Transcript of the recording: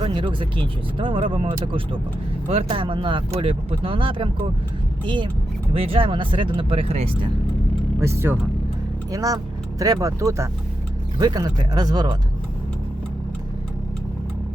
Рух закінчується. Тому ми робимо таку штуку. Повертаємо на колію попутного напрямку і виїжджаємо на середину перехрестя. Ось цього. І нам треба тут виконати розворот.